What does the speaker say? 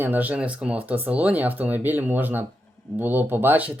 На Женевському автосалоні автомобіль можна було побачити.